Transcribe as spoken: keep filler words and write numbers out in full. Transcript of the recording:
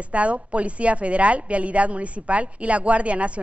Estado, Policía Federal, Vialidad Municipal y la Guardia Nacional.